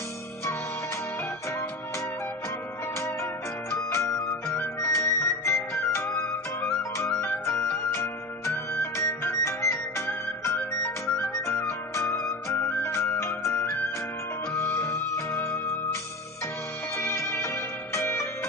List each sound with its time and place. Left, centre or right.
3.7 s music: left
14.5 s music: left
16.9 s music: left